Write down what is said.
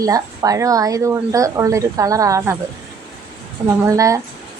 പഴമായതുകൊണ്ട് ഉള്ളൊരു കളറാണത്. നമ്മളുടെ.